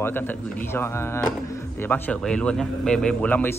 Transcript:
Gói cẩn thận gửi đi cho để bác trở về luôn nhé. BB456.